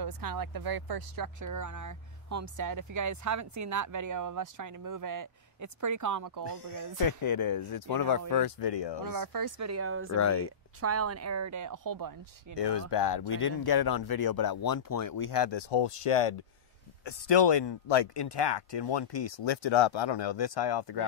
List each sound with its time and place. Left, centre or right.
0.0 s speech: right
6.8 s speech: left
9.0 s speech: right
10.1 s speech: left
10.8 s speech: right
12.5 s speech: left
17.0 s speech: left